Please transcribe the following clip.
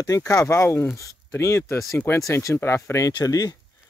Tem que cavar uns 30, 50 centímetros para frente ali.